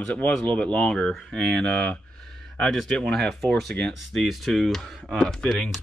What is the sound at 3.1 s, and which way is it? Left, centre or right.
Speech, centre.